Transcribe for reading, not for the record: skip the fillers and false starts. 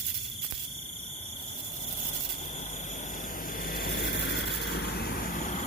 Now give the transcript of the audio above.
(no speech)